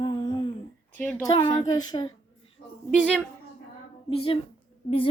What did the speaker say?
Tier Tamam arkadaşlar. Bizim.